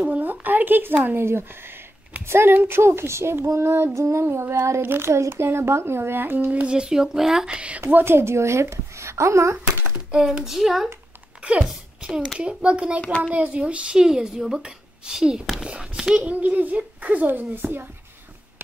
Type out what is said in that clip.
Bunu erkek zannediyor. Sanırım çoğu kişi bunu dinlemiyor veya Red'in söylediklerine bakmıyor veya İngilizcesi yok veya what ediyor hep. Ama Cihan kız. Çünkü bakın ekranda yazıyor. She yazıyor. Bakın she. She İngilizce kız öznesi yani.